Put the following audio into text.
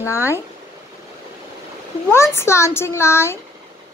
Line, one slanting line.